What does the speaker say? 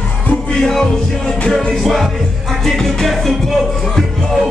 Groupie hoes, young girlies wildin'. I get the best of both. The